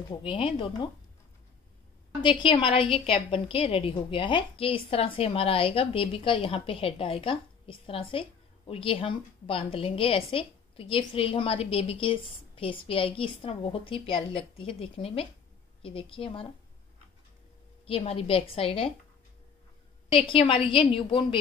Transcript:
हो गए हैं दोनों। अब देखिए हमारा ये कैप बनके रेडी हो गया है। ये इस तरह से हमारा आएगा, बेबी का यहाँ पे हेड आएगा इस तरह से, और ये हम बांध लेंगे ऐसे। तो ये फ्रिल हमारी बेबी के फेस पे आएगी इस तरह, बहुत ही प्यारी लगती है देखने में। ये देखिए हमारा, ये हमारी बैक साइड है। देखिए हमारी ये न्यूबॉर्न।